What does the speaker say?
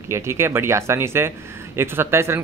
किया, ठीक है, बड़ी आसानी से। 127 रन।